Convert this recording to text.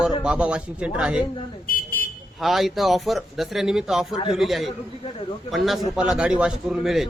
बाबा washing centre आहे. हा इथं ऑफर, दसऱ्यानिमित्त ऑफर ठेवलेली आहे. 50 रुपयाला गाडी वॉश करून मिळेल.